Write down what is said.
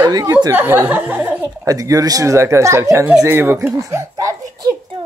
Tabii ki Türk malı. Hadi görüşürüz arkadaşlar. Kendinize iyi bakın. Tabii ki.